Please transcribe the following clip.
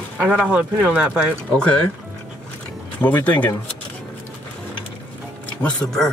I got a jalapeno on that bite. Okay. What we thinking? What's the verdict?